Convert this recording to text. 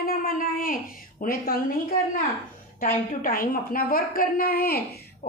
मना है, उन्हें तंग नहीं करना, time to time अपना वर्क करना है।